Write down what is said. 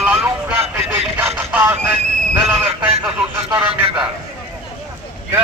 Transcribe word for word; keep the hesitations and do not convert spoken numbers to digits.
La lunga e delicata fase della vertenza sul settore ambientale.